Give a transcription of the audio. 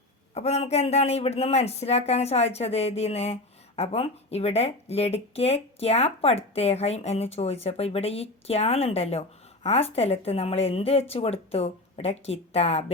അപ്പോൾ നമുക്ക് എന്താണ് ഇവിടുന്ന് മനസ്സിലാക്കാൻ സാധിച്ചത് ഇതിന്ന്? അപ്പം ഇവിടെ ലടുക്കെ ക്യാ പഠ്തേ ഹൈം എന്ന് ചോദിച്ചപ്പോൾ ഇവിടെ ഈ ക്യാന്നുണ്ടല്ലോ, ആ സ്ഥലത്ത് നമ്മൾ എന്ത് വെച്ച് കൊടുത്തു? ഇവിടെ കിതാബ്.